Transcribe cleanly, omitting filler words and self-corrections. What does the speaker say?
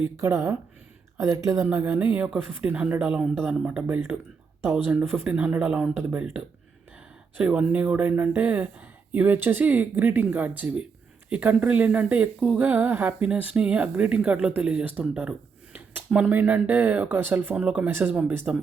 ఇక్కడ అది ఎట్లేదన్నా కానీ ఒక 1500 అలా ఉంటుంది అనమాట బెల్ట్. 1000 1500 అలా ఉంటుంది బెల్ట్. సో ఇవన్నీ కూడా ఏంటంటే ఇవి వచ్చేసి గ్రీటింగ్ కార్డ్స్ ఇవి. ఈ కంట్రీలు ఏంటంటే ఎక్కువగా హ్యాపీనెస్ని ఆ గ్రీటింగ్ కార్డులో తెలియజేస్తుంటారు. మనం ఏంటంటే ఒక సెల్ ఫోన్లో ఒక మెసేజ్ పంపిస్తాం.